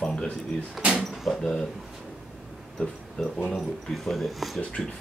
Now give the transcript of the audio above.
Fungus it is, but the owner would prefer that you just treat.